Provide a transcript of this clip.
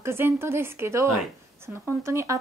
漠然とですけど、はい。その本当に。